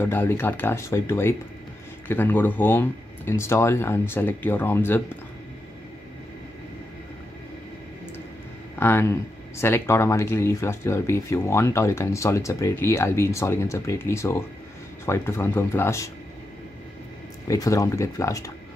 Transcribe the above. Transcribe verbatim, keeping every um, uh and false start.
Dalvik hard cache, swipe to wipe. You can go to home, install, and select your ROM zip and select automatically reflash D W P if you want, or you can install it separately. I'll be installing it separately, so swipe to confirm flash. Wait for the ROM to get flashed.